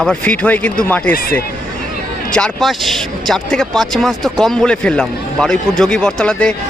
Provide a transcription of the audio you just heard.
আবার ফিট হয়ে কিন্তু মাঠে এসছে। 4 থেকে 5 মাস তো কম বলে ফেললাম। বারুইপুর যোগী বটতলাতে।